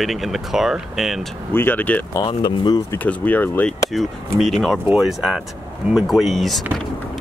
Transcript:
Waiting in the car, and we got to get on the move because we are late to meeting our boys at McGuay's.